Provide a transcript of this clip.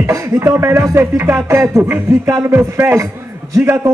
Então melhor cê ficar quieto, ficar nos meus pés. Diga com